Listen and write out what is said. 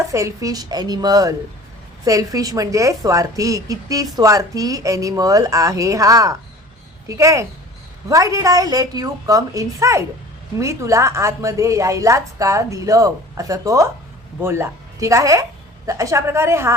Selfish animal. Selfish म्हणजे स्वार्थी. किती स्वार्थी ॲनिमल आहे हा. ठीक आहे. Why did I let you come inside? मी तुला आतमध्ये यायलाच का दिलं, असं तो बोलला. ठीक आहे. तर अशा प्रकारे हा.